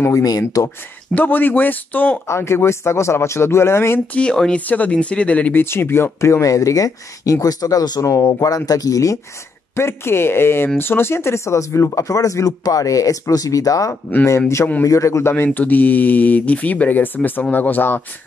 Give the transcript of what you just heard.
Movimento. Dopo di questo, anche questa cosa la faccio da due allenamenti, ho iniziato ad inserire delle ripetizioni pliometriche, in questo caso sono 40 kg, perché sono sia interessato a provare a sviluppare esplosività, diciamo un miglior reclutamento di fibre, che è sempre stata una cosa